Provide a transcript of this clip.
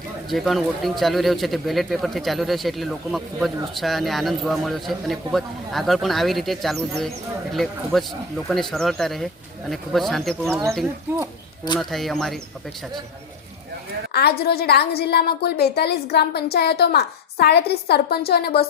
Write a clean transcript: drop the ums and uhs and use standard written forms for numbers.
જે પણ વોટિંગ ચાલુ રહ્યું છે તે બેલેટ પેપરથી ચાલુ રહ્યું છે, એટલે લોકોમાં ખૂબ જ ઉત્સાહ અને આનંદ જોવા મળ્યો છે અને ખૂબ જ આગળ પણ આવી રીતે ચાલવું જોઈએ, એટલે ખૂબ જ લોકોને સરળતા રહે અને ખૂબ જ શાંતિપૂર્ણ વોટિંગ પૂર્ણ થાય એ અમારી અપેક્ષા છે. આજ રોજ ડાંગ જિલ્લામાં કુલ 42 ગ્રામ પંચાયતોમાં 37 સરપંચો અને 200